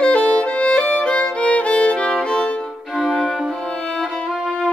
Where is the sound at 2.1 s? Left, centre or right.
Left.